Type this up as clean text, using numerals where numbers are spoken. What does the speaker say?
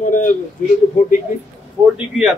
মানে 0 to 4 degree. 4 degree.